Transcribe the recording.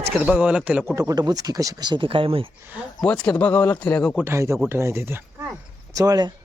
बोचक्यात बघावं लागते कुठं कुठं बुचकी कशी कशी ते काय माहीत. बोचक्यात बघावं लागते का कुठं आहे त्या, कुठं नाही ते त्या चोळ्या.